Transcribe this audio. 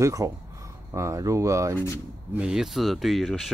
水口啊，如果每一次对于这个。